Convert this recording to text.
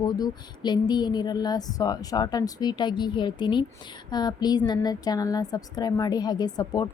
Lengthy ಏನಿರಲ್ಲ, short and ಸ್ವೀಟಾಗಿ ಹೇಳ್ತೀನಿ. Please ನನ್ನ ಚಾನಲ್ನ ಸಬ್ಸ್ಕ್ರೈಬ್ ಮಾಡಿ, ಹಾಗೆ ಸಪೋರ್ಟ್.